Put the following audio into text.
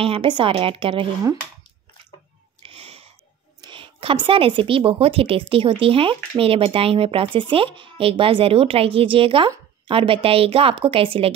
यहाँ पे सारे ऐड कर रही हूँ। खब्सा रेसिपी बहुत ही टेस्टी होती है। मेरे बताए हुए प्रोसेस से एक बार ज़रूर ट्राई कीजिएगा और बताइएगा आपको कैसी लगी।